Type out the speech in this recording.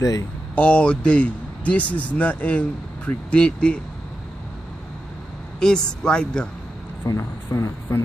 Day. All day. This is nothing predicted. It's right there. From the